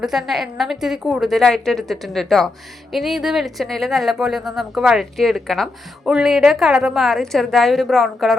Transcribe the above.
തന്നെ എണ്ണം ഇത്തിരി കൂടുതലായിട്ട് എടുത്തിട്ടുണ്ട് കേട്ടോ. ഇനി ഇത് വെളിച്ചെണ്ണയിൽ നല്ലപോലെ ഒന്ന് നമുക്ക് വഴറ്റിയെടുക്കണം. ഉള്ളിയുടെ കളറ് മാറി ചെറുതായി ഒരു ബ്രൗൺ കളർ.